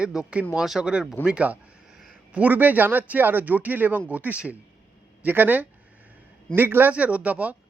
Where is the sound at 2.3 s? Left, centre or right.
Right.